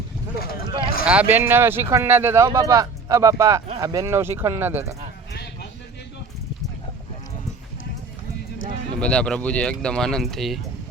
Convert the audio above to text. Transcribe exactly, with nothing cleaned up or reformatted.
આ બેન ને હવે શ્રીખંડ ના દેતા હો બાપા, આ બાપા, આ બેન ને શ્રીખંડ ના દેતા. બધા પ્રભુજી એકદમ આનંદથી.